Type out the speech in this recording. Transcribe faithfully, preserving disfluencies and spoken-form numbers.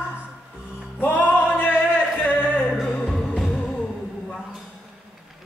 Onye kere ụwa.